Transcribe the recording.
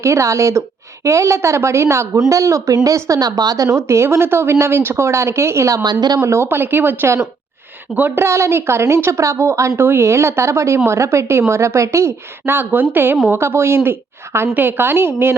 రాలేదు. ఏళ్ల తరబడి నా గుండెలను పిండేస్తున్న బాధను దేవునితో విన్నవించుకోవడానికే ఇలా మందిరం లోపలికి వచ్చాను. గొడ్రాలని కరుణించు ప్రభు అంటూ ఏళ్ల తరబడి మొర్రపెట్టి మొర్రపెట్టి నా గొంతే మూకబోయింది. అంతేకాని నేను